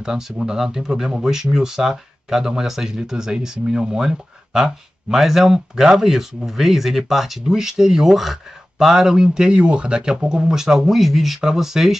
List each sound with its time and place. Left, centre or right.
0.0 s speech: centre
10.5 s speech: centre